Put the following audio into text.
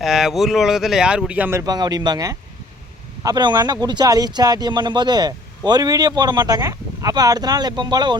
ஊரில் உலகத்தில் யார் குடிக்காமல் இருப்பாங்க அப்படிம்பாங்க. அப்புறம் உங்கள் அண்ணன் குடித்தா அழிச்சாட்டியம் பண்ணும்போது ஒரு வீடியோ போட மாட்டாங்க. அப்போ அடுத்த நாள் எப்பவும் போல்.